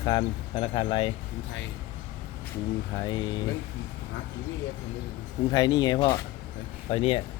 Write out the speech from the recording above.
ธนาคารอะไร กรุงไทย กรุงไทย หา GPS เลย กรุงไทยนี่ไงพ่อไปเนี่ย